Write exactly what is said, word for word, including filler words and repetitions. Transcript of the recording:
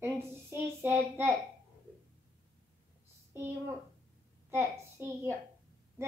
And she said that she that she.